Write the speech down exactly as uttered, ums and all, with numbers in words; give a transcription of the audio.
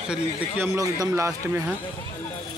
देखिए हम लोग एकदम लास्ट में हैं।